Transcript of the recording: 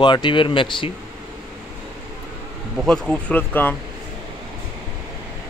Party wear maxi, बहुत खूबसूरत काम।